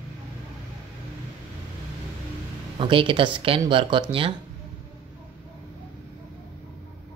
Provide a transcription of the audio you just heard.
Oke, kita scan barcode-nya.